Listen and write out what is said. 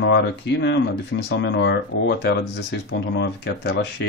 Aqui, né, uma definição menor, ou a tela 16.9, que é a tela cheia.